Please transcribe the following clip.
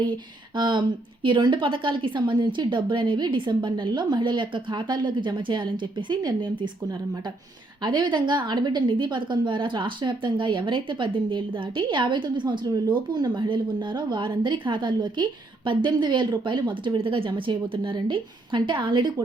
ఈ రెండు పథకాలకి సంబంధించి డబ్బులు అనేవి డిసెంబర్ నెలలో మహిళల యొక్క ఖాతాల్లోకి జమ చేయాలని చెప్పేసి నిర్ణయం తీసుకున్నారనమాట. అదేవిధంగా ఆడబిడ్డ నిధి పథకం ద్వారా రాష్ట్ర వ్యాప్తంగా ఎవరైతే 18 ఏళ్ళు దాటి 59 సంవత్సరాల లోపు ఉన్న మహిళలు ఉన్నారో వారందరి ఖాతాల్లోకి 18,000 రూపాయలు మొదటి విడతగా జమ చేయబోతున్నారండి. అంటే ఆల్రెడీ.